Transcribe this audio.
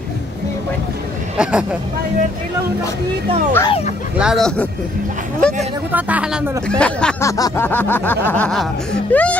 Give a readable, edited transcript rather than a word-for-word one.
Sí, pues. Para divertirlos un ratito. Claro. Me gusta estar jalando los pelos.